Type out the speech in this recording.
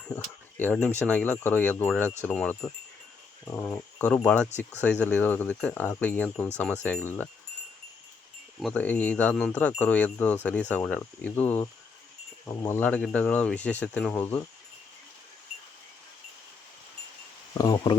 2 ನಿಮಿಷನಾಗಿಲ್ಲ, ಕರು ಎದ್ದು ಓಡಾಡೋಕ್ಕೆ ಶುರು ಮಾಡ್ತು. ಕರು ಭಾಳ ಚಿಕ್ಕ ಸೈಜಲ್ಲಿ ಇರೋದಕ್ಕೆ ಆಕಳಿಗೆ ಏನು ಒಂದು ಸಮಸ್ಯೆ ಆಗಲಿಲ್ಲ. ಮತ್ತು ಇದಾದ ನಂತರ ಕರು ಎದ್ದು ಸಲೀಸಾಗಿ ಓಡಾಡುತ್ತೆ. ಇದು ಮಲೆನಾಡು ಗಿಡ್ಡಗಳ ವಿಶೇಷತೆಯೂ ಹೌದು. ಹೊರಗಡೆ.